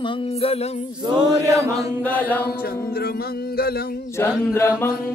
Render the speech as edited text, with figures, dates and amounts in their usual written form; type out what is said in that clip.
मंगलम सूर्यमंगलम चंद्रमंगलम चंद्रमंगलम.